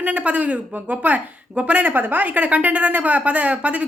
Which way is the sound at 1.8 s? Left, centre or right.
Right.